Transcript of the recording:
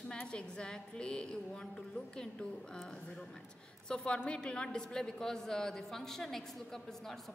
Match exactly you want to look into zero match. So for me it will not display because the function XLOOKUPs is not